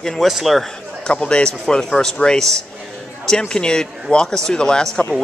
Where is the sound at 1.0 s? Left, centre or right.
Centre.